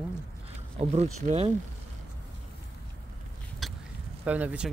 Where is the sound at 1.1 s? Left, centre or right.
Right.